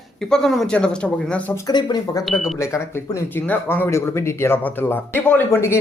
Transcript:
இப்போ தான் நம்ம சேனல் ஃபஸ்ட்டாக பார்க்குறீங்கன்னா சப்ஸ்கிரைப் பண்ணி பக்கத்தில் இருக்க பெல் ஐக்கானை கிளிக் பண்ணி வச்சுங்க. வாங்க வீடியோக்குள்ள போய் டீட்டெயிலாக பார்த்துடலாம். தீபாவளி பண்டிகை.